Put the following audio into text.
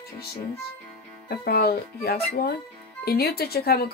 Seems. Probably he has one. A new teacher came.